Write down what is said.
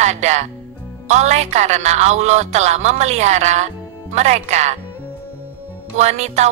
Ada. Oleh karena Allah telah memelihara mereka. Wanita.